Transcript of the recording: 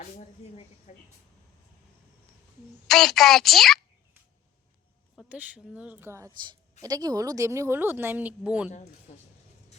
কত সুন্দর গাছ। এটা কি হলুদ, এমনি হলুদ না এমনি বন?